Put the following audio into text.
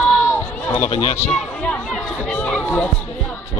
Half in Jesse.